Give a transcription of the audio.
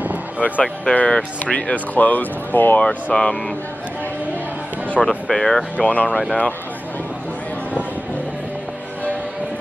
It looks like their street is closed for some sort of fair going on right now.